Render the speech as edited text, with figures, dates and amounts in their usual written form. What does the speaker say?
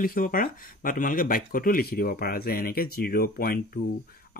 লিখিব পাৰা বা তোমালোকে বাক্যটো লিখি দিব পাৰা যে এনেকৈ 0.2।